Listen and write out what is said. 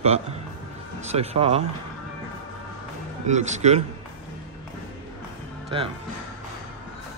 But so far, it looks good. Damn.